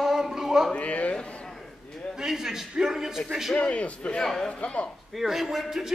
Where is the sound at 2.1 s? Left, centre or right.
Centre.